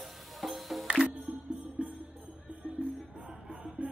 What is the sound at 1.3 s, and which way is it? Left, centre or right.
Music, right.